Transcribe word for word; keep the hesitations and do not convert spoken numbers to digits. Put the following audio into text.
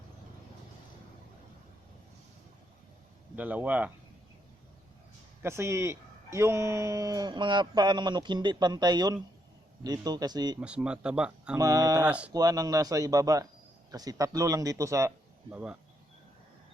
Dalawa. Kasi yung mga paa ng manok hindi pantay yun. Dito kasi mas mataba ang itaas. Makuha ang nasa ibaba. Kasi tatlo lang dito sa baba.